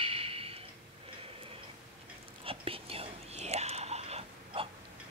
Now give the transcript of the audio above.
Happy New Year.